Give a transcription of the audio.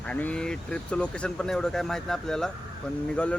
आणि ट्रिपचं लोकेशन पण एवढं काय माहीत नाही आपल्याला, पण निघालो.